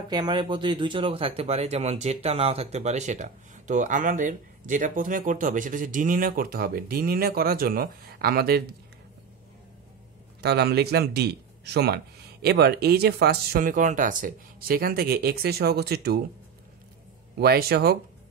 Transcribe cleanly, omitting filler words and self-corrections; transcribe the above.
ক্র্যামারের পদ্ধতি দুই চলক থাকতে পারে, যেমন জেডটা নাও থাকতে পারে সেটা। তো আমাদের যেটা প্রথমে করতে হবে সেটা হচ্ছে ডি নির্ণয় করতে হবে। ডি নির্ণয় করার জন্য আমাদের তাহলে আমরা লিখলাম ডি সমান, এবার এই যে ফার্স্ট সমীকরণটা আছে সেখান থেকে এক্স এর সহগ হচ্ছে 2, ওয়াই সহগ।